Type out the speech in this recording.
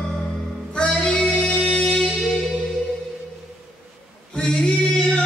Crazy. Please.